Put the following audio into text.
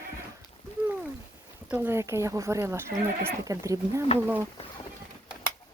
Ну, то, яке я говорила, що воно якесь таке дрібне було.